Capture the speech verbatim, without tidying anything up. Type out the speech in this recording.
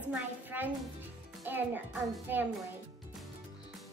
My friends and um, family.